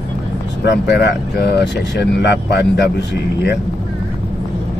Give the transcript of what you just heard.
Seberang Perak ke Seksyen 8 WCE ya.